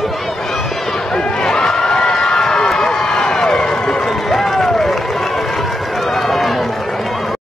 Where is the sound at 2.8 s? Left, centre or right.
Left.